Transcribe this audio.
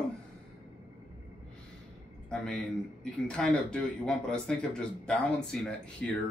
I mean, you can kind of do what you want, but I was thinking of just balancing it here.